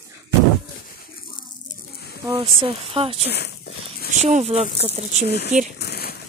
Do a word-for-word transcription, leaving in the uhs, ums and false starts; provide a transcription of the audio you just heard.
O să facem și un vlog către cimitir.